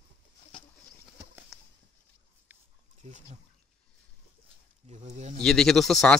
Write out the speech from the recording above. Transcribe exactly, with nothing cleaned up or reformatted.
ठीक है, ये हो गया ना। ये देखिए दोस्तों, सांस।